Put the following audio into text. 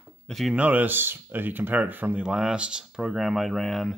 If you notice, if you compare it from the last program I ran